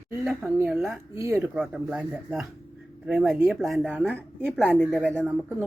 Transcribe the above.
നല്ല ഭംഗിയുള്ള ഈ ഒരു ക്രോട്ടൺ പ്ലാന്റ് ഇതാ ഇത്രയും വലിയ പ്ലാന്റാണ്. ഈ പ്ലാന്റിന്റെ വില നമുക്ക്